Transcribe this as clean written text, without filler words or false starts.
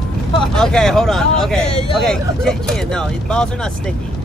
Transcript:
Okay, hold on. Okay, Kian, no, balls are not sticky.